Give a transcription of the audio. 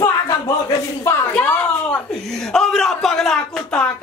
पागल भ गेली पागल, हमरा पगला कुत्ता।